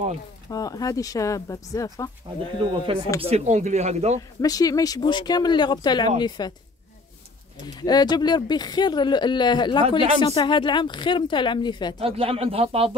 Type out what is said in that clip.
هذه شابه بزاف. هذه حلوة، كان يحب style anglais هكذا. ماشي ما يشبهوش كامل les robes تاع العام اللي فات. جاب لي ربي خير la collection تاع هذا العام خير من تاع العام اللي فات. هذا العام عندها طابع.